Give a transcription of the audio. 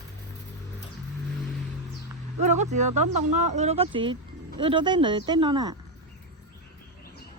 Wb rau koj txiv tau ntoo no, wb rau koj txiv, wb rau tej ntawd tej no na.